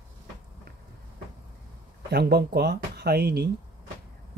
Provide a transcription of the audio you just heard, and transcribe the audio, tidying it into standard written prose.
양반과 하인이.